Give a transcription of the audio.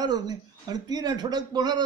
नाही आणि 3 आठवड्यात पुन्हा.